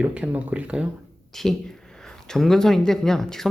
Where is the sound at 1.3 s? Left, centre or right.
Centre.